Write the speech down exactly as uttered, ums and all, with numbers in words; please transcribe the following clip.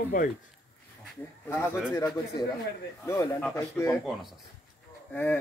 Bite. Ah, agotsera agotsera. Lola nataka Ashike kwa mkono sasa. Eh.